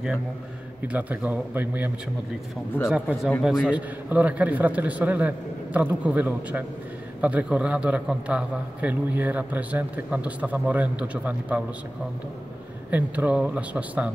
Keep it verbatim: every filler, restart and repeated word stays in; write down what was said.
I dlatego obejmujemy Cię modlitwą. Bóg zapłać za obecność. Allora, cari fratelli e sorelle, traduco veloce. Padre Corrado raccontava che lui era presente quando stava morendo Giovanni Paolo secondo. Entrò la sua stanza.